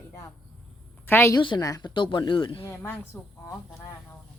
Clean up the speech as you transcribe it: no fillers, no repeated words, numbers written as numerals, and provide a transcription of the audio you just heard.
อีดำ ใครอยู่สนะประตูบอนอื่น นี่ไงมั่งสุกอ๋อตาหน้าเฮานะ